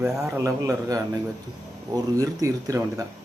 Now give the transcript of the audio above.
வேறு லெவலில் இருக்கா. அன்னைக்கு வச்சு ஒரு இருத்து இருத்திர வேண்டியதான்.